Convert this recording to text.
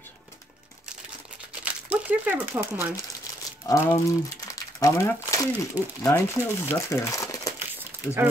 What's your favorite Pokemon? I'm gonna have to say Ninetales is up there.